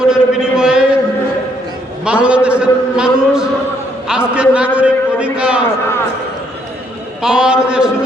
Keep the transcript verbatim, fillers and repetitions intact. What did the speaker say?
বিনিময়ে বাংলাদেশের মানুষ আজকের নাগরিক অধিকার পাওয়ার যে।